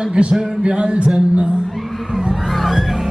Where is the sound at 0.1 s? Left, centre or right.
Right.